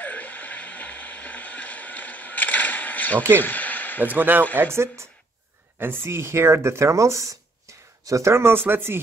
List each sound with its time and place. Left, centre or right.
0.0 s a sound: centre
4.0 s speech: right
5.8 s speech: right